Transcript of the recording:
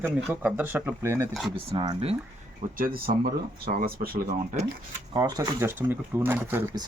మీకు ఖద్దర్ షర్ట్లు ప్లేన్ అయితే చూపిస్తున్నాను అండి. వచ్చేది సమ్మర్, చాలా స్పెషల్గా ఉంటాయి. కాస్ట్ అయితే జస్ట్ మీకు 295 రూపీస్.